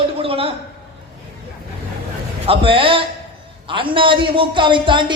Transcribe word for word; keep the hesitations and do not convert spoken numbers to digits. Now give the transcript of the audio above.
ஓட்டு போடுவானா? அப்ப அதிமுகவை தாண்டி.